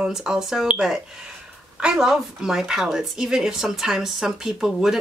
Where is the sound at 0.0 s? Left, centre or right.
Centre.